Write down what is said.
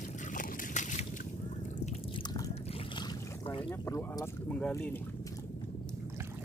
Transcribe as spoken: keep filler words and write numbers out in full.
Kayaknya perlu alat menggali nih.